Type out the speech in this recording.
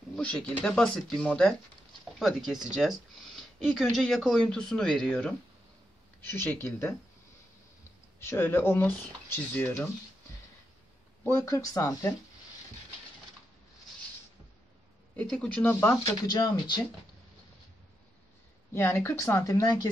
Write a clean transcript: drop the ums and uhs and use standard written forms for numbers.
Bu şekilde basit bir model body keseceğiz. İlk önce yaka oyuntusunu veriyorum. Şu şekilde. Şöyle omuz çiziyorum. Boy 40 santim. Etek ucuna bant takacağım için yani 40 santimden.